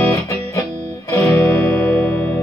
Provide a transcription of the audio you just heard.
(no speech)